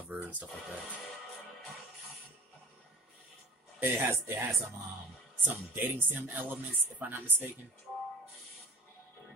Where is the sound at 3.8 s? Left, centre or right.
Right.